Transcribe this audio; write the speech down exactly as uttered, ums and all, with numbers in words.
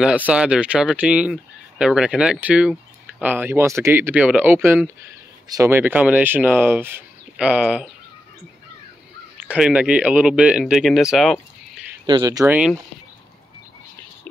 That side there's travertine that we're gonna connect to. Uh, he wants the gate to be able to open, so maybe a combination of uh, cutting that gate a little bit and digging this out. There's a drain.